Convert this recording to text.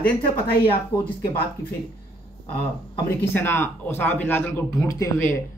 थे, पता ही है आपको, जिसके बाद की फिर अमेरिकी सेना ओसामा बिन लादेन को ढूंढते हुए।